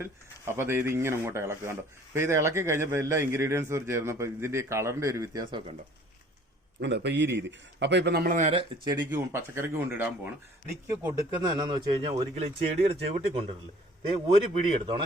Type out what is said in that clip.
അപ്പോൾ അത് ഇത് ഇങ്ങനെ അങ്ങോട്ട് ഇളക്കുക കണ്ടോ. അപ്പോൾ ഇത് ഇളക്കി കഴിഞ്ഞപ്പോൾ എല്ലാ ഇൻഗ്രീഡിയൻസും ചേർന്നപ്പോൾ ഇതിന്റെ കളറിന്റെ ഒരു വ്യത്യാസമൊക്കെ ഉണ്ടോ ഉണ്ട്. അപ്പോൾ ഈ രീതി. അപ്പോൾ ഇപ്പം നമ്മൾ നേരെ ചെടിക്കും പച്ചക്കറിക്കും കൊണ്ടിടാൻ പോകണം. ചെടിക്ക് കൊടുക്കുന്ന എന്നാന്ന് വെച്ച് കഴിഞ്ഞാൽ ഒരിക്കലും ചെടിയുടെ ചെവിട്ടി കൊണ്ടിട്ടില്ല. ഒരു പിടി എടുത്തോണേ.